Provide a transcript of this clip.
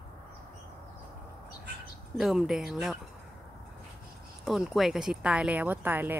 เริ่มแดงแล้ว ต้นกล้วยก็สิตายแล้วบ่ตายแล